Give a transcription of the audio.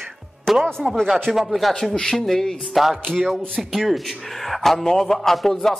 Próximo aplicativo é um aplicativo chinês, tá? Que é o Security, a nova atualização.